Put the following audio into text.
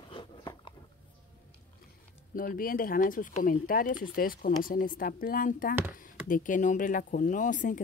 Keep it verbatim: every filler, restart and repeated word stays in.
No olviden dejarme en sus comentarios si ustedes conocen esta planta, de qué nombre la conocen.